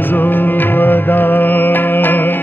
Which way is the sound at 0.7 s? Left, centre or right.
Left.